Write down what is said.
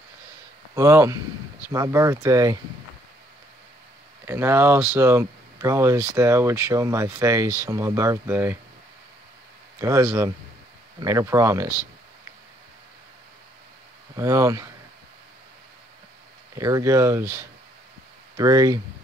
Well, it's my birthday, and I also promised that I would show my face on my birthday, because I made a promise. Well, here it goes. 3,